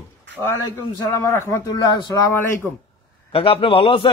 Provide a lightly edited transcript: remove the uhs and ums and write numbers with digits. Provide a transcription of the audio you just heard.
ওয়ালাইকুম সালাম রহমতুল্লাহ, আসসালামু আলাইকুম। কাকা আপনি ভালো আছেন?